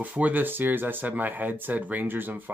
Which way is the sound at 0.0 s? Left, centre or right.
Right.